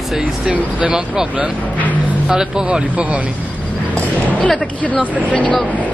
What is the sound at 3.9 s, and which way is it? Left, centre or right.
Basketball bounce, left.